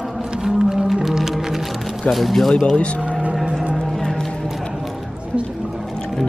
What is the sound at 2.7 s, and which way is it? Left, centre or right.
Speech, left.